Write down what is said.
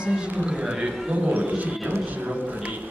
時刻である午後2時46分に。